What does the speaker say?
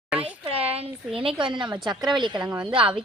Hi friends, இன்னைக்கு வந்து நம்ம சக்கரவள்ளி கிழங்கு வந்து.